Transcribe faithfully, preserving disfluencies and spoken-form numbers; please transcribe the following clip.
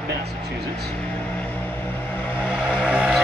Massachusetts.